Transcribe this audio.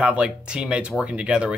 Have like teammates working together with